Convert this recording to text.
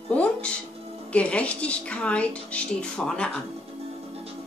Und Gerechtigkeit steht vorne an.